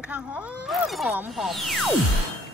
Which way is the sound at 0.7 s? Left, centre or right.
Centre.